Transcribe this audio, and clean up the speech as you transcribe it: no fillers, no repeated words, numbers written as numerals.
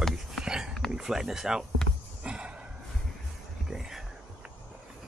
Let me flatten this out. Okay.